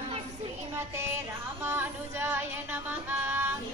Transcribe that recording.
శ్రీమతే రామానుజాయ నమః.